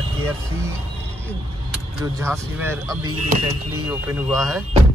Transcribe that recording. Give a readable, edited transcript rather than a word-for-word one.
KFC जो झांसी में अभी रिसेंटली ओपन हुआ है।